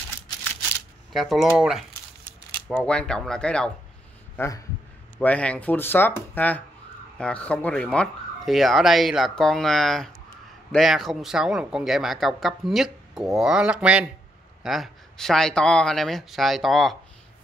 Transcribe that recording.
Catalog này, và quan trọng là cái đầu. Về hàng full shop ha, không có remote. Thì ở đây là con DA06 là một con giải mã cao cấp nhất của Luxman, size to anh em nhé, size to.